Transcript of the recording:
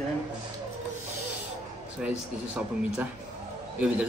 So guys, this is सपु मिचा। यो भित्र।